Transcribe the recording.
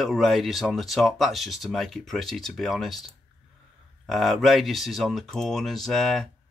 Little radius on the top, that's just to make it pretty, to be honest. Radiuses on the corners there.